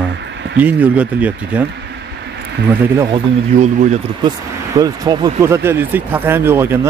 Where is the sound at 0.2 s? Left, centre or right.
Right.